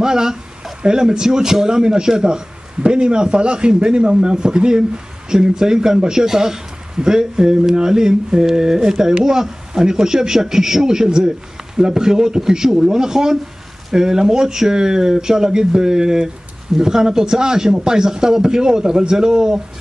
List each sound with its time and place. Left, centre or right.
0.0 s speech: centre